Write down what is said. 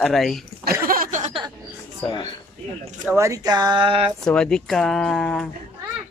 Aray. So, Sawadee ka. Sawadee ka.